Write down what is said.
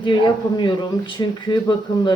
Video yapamıyorum çünkü bakımları.